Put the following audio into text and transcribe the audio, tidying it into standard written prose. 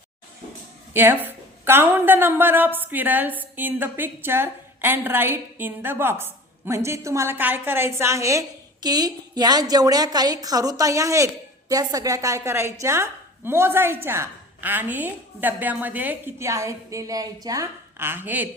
F, count the number of squirrels in the picture and write in the box. म्हणजे तुम्हाला काय करायचं आहे की ह्या जेवढ्या काही खारुताई आहेत त्या सगळ्या काय करायच्या? मोजायच्या आणि डब्यामध्ये किती आहेत ते लिहायच्या आहेत.